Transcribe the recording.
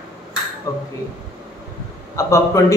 Okay, अब आप 20।